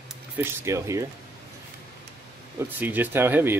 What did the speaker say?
Fish scale here. Let's see just how heavy it